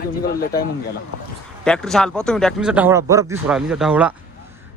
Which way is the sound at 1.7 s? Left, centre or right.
Centre.